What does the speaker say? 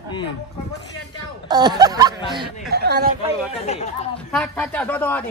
ถ้าเจ้าดอดอนี่